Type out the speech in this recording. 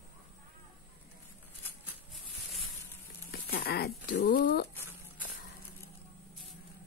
Kita aduk.